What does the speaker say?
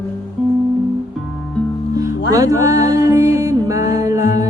Why do I live my life?